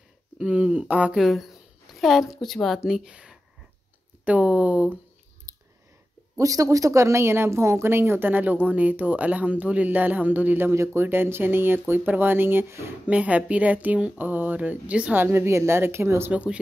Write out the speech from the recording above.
आके। खैर, कुछ बात नहीं, तो कुछ तो करना ही है ना, भौंकना ही होता ना लोगों ने। तो अल्हम्दुलिल्लाह अल्हम्दुलिल्लाह, मुझे कोई टेंशन नहीं है, कोई परवाह नहीं है, मैं हैप्पी रहती हूँ और जिस हाल में भी अल्लाह रखे मैं उसमें खुश।